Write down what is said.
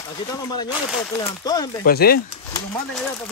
Aquí están los marañones para que les antojen, ve. Pues sí. Y los manden allá.